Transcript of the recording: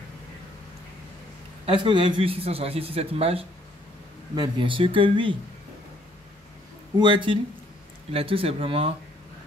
Est-ce que vous avez vu 666 sur cette image? Mais bien sûr que oui. Où est-il? Il est tout simplement.